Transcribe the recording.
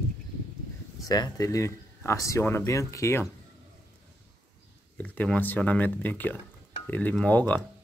Certo? Ele aciona bem aqui, ó. Ele tem um acionamento bem aqui, ó. Ele molga, ó.